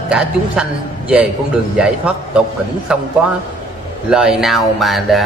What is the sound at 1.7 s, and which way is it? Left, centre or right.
Speech, centre.